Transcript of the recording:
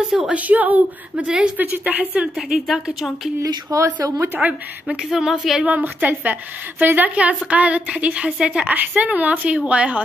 وأشياء ومدري إيش، فكنت أحس انه التحديث ذاك كان كلش هوسه ومتعب من كثر ما في ألوان مختلفة. فلذلك يا أصدقائي هذا التحديث حسيته أحسن وما فيه هواية.